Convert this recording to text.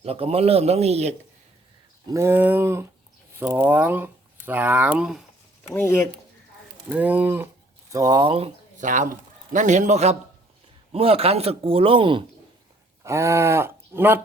แล้วก็มาเริ่มทั้งนี้อีก หนึ่ง สองสามทั้งนี้อีก หนึ่งสองสามนั่นเห็นบ่ครับ เมื่อขันสกรูลง น็อต